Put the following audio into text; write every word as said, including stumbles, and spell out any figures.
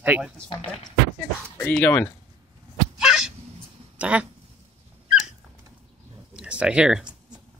Hey. Where are you going? Ah. Stay here.